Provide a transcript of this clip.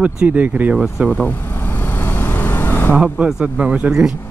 बच्ची देख रही है बस से बताओ, आप बस सदमा में चल गई।